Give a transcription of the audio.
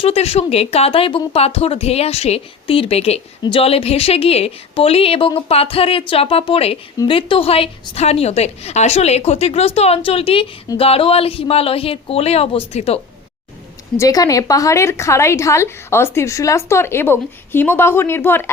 স্রোতের সঙ্গে কাদা এবং পাথর ধেয়ে আসে তীর বেগে। জলে ভেসে গিয়ে পলি এবং পাথারে চাপা পড়ে মৃত্যু হয় স্থানীয়দের। আসলে ক্ষতিগ্রস্ত অঞ্চলটি গাড়োয়াল হিমালয়ের কোলে অবস্থিত, যেখানে পাহাড়ের খাড়াই ঢাল, অস্থির শিলাস্তর এবং হিমবাহ নির্ভর।